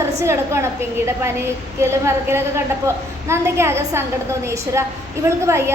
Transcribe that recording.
വിറച്ച് കിടക്കുവാണ്. പിങ്കിയുടെ പനിക്കലും വിറക്കലൊക്കെ കണ്ടപ്പോൾ നന്ദയ്ക്ക് ആകെ സങ്കടം തോന്നി. ഈശ്വര, ഇവൾക്ക് വയ്യ.